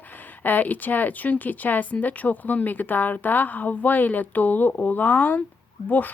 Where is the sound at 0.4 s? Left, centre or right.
Left.